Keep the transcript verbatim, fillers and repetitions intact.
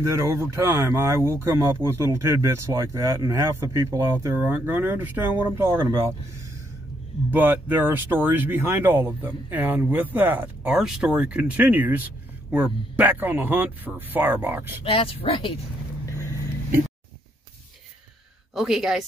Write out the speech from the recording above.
That over time I will come up with little tidbits like that, and half the people out there aren't going to understand what I'm talking about. But there are stories behind all of them. And with that, our story continues. We're back on the hunt for Firebox. That's right. Okay, guys.